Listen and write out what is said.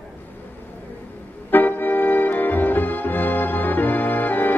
(no speech)